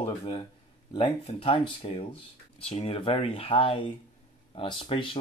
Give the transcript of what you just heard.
Of the length and time scales. So you need a very high spatial.